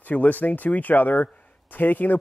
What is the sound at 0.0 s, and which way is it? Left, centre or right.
A man's voice, left.